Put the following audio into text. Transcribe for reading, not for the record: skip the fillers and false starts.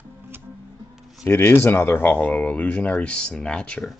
It is another holo, Illusionary Snatcher.